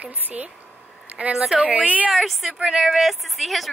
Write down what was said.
Can see. And then look at hers. We are super nervous to see his